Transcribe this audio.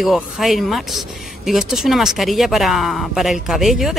Digo, Hair Max. Digo, esto es una mascarilla para el cabello.